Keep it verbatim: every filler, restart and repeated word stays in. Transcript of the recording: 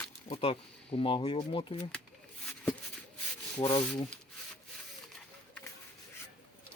Отак бумагою обмотую по разу.